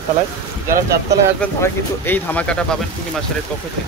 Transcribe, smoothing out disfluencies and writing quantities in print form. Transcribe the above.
চারতলায় যারা চারতলায় আসবেন তারা কিন্তু এই ধামাকাটা পাবেন পূর্ণিমা শাড়ির পক্ষ থেকে।